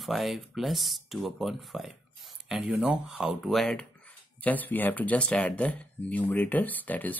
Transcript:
5 plus 2 upon 5. And you know how to add. Just we have to just add the numerators, that is